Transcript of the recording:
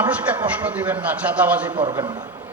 মানুষকে কষ্ট দিবেন না, চাঁদাবাজি করবেন না।